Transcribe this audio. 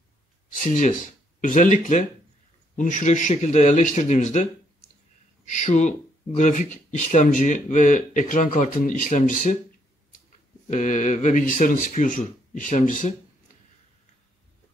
sileceğiz. Özellikle bunu şuraya şu şekilde yerleştirdiğimizde şu grafik işlemci ve ekran kartının işlemcisi ve bilgisayarın CPU'su işlemcisi.